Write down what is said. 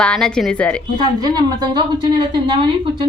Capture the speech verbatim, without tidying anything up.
బాగా నచ్చింది సారీ. ఇంకా అందుకే నెమ్మదంగా కూర్చొని ఇలా తిందామని కూర్చొని.